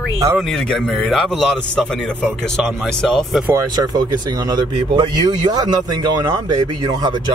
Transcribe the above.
I don't need to get married. I have a lot of stuff I need to focus on myself before I start focusing on other people. But you have nothing going on, baby. You don't have a job.